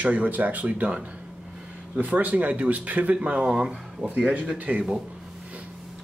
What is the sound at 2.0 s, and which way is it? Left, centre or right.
Speech, right.